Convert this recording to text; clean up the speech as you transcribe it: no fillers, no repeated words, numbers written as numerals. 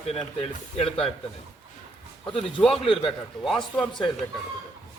ಅಂತ ಹೇಳ್ತಾ ಇರ್ತಾನೆ. ಅದು ನಿಜವಾಗ್ಲೂ ಇರಬೇಕಾಗ್ತದೆ, ವಾಸ್ತವಾಂಶ ಇರಬೇಕಾಗ್ತದೆ.